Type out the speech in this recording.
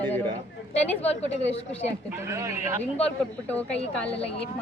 Tennis ball ಕೊಟ್ಟಿದ್ರೆ ಎಷ್ಟು ಖುಷಿ ಆಗ್ತಿತ್ತು. ರಿಂಗ್ ಬಾಲ್ ಕೊಟ್ಬಿಟ್ಟು ಕೈ ಕಾಲೆಲ್ಲ ಏಟ್.